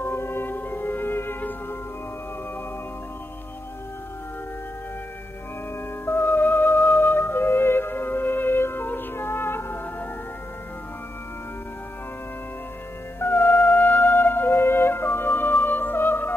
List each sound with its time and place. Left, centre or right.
0.0 s music: left
6.0 s music: left
13.2 s music: left